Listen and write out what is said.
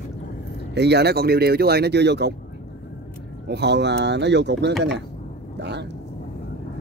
Hiện giờ nó còn đều đều chú ơi, nó chưa vô cục. Một hồi mà nó vô cục nữa cả nhà. Đã.